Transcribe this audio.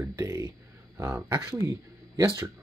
Day, actually yesterday.